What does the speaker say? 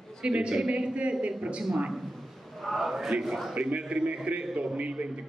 Primer trimestre del próximo año. Listo. Primer trimestre 2024.